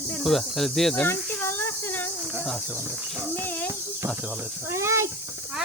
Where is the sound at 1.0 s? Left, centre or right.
Left.